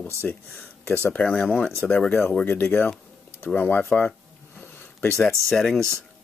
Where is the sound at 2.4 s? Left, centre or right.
Left.